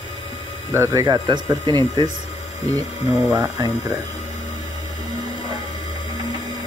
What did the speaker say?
las regatas pertinentes y no va a entrar.